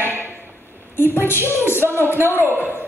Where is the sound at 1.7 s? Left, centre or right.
Left.